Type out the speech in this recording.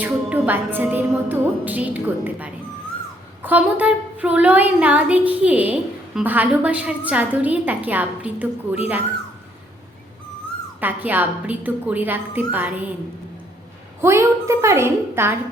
ছোট্ট বাচ্চাদের মতো ট্রিট করতে পারেন। ক্ষমতার প্রলয় না দেখিয়ে ভালোবাসার চাদরে তাকে আবৃত করে রাখতে পারেন। হয়ে উঠতে পারেন তার।